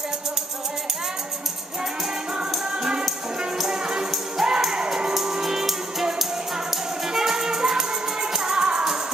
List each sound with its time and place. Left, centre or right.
2.5 s music: centre
4.7 s music: centre
7.1 s music: centre